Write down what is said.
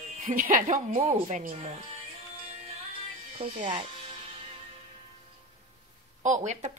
Yeah, don't move anymore. Close your eyes. Oh, we have to.